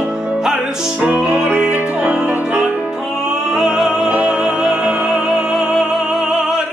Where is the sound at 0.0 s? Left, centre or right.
Centre.